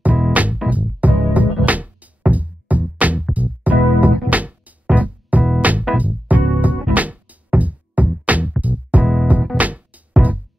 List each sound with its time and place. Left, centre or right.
0.3 s music: right